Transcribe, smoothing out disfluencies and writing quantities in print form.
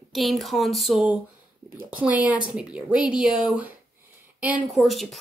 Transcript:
game console, maybe a plant, maybe a radio, and of course your